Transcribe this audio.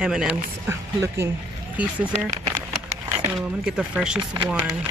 M&M's looking pieces there. So I'm gonna get the freshest one.